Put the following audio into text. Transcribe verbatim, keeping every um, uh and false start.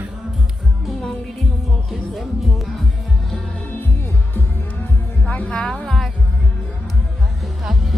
มุมมองดีๆมุมมองสวยๆมุมมอง อืม ลายขาวลาย ลายสีขาวสี